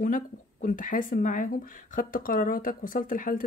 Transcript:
وكنت حاسم معاهم، خدت قراراتك، وصلت لحالة.